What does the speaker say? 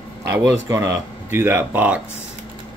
I was gonna do that box.